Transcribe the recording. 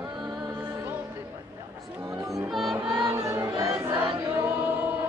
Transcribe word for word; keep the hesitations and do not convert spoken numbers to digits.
Sont doux comme de vrais agneaux.